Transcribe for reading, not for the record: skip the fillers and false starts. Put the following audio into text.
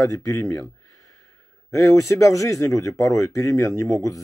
Ради перемен. И у себя в жизни люди порой перемен не могут.